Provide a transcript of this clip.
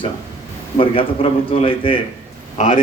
మరి గత ప్రభుత్వంలో అయితే.